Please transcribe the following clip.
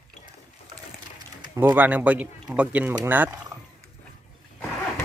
บ่ว่านึงบ่กินบักนัด